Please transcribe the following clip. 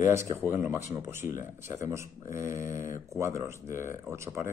Idea es que jueguen lo máximo posible. Si hacemos cuadros de 8 parejas,